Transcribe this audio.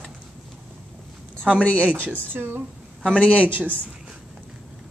How many H's? 2. How many H's?